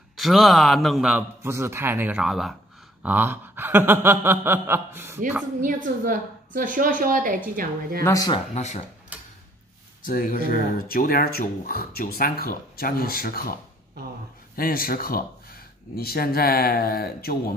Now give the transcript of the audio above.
这弄的不是太那个啥吧？啊？你这小小的几千块钱？那是，这个是9.9克，93克，将近10克。啊，将近10克。你现在就我们。